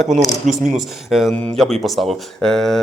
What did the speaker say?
Воно плюс-мінус я би і поставив.